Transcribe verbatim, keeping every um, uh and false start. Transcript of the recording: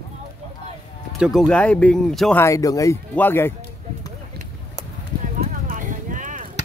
Cho cô gái biên số hai Đường Y quá ghê.